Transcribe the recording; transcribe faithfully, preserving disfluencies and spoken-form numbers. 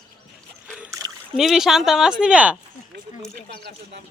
নিবি শান্তা মাছ নিবা?